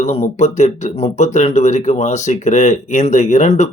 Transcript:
38, 32 வரைக்கும் வாசிக்கிற இந்த இரண்டு.